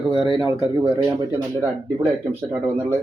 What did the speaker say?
വേറെ ചെയ്യുന്ന ആൾക്കാർക്ക് വേറെ ചെയ്യാൻ പറ്റിയ നല്ലൊരു അടിപൊളി ഐറ്റംസ് ആയിട്ടാണ് വന്നുള്ളത്.